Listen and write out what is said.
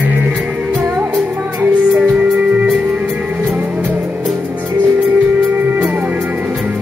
Help myself. All I need to do.